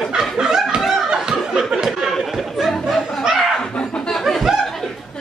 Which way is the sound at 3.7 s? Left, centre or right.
Left.